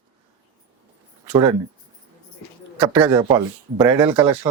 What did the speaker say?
చూడండి, కరెక్ట్గా చెప్పాలి, బ్రైడల్ కలెక్షన్.